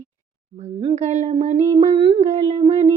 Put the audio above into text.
మంగళమని మంగళమని.